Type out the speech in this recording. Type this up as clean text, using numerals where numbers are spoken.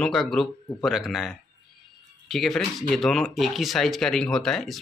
का ग्रुप ऊपर रखना है। ठीक है फ्रेंड्स, ये दोनों एक ही साइज का रिंग होता है।